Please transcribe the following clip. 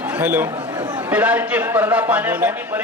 Hello. बिलालची स्पर्धा पाहण्यासाठी.